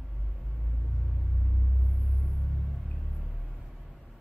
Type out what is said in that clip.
(no speech)